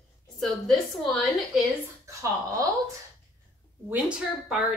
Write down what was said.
So this one is called Winter